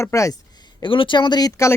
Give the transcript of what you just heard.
Price. এগুলো হচ্ছে আমাদের ঈদ কালেকশন।